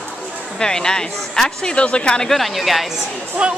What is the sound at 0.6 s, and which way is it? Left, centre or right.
Speech, centre.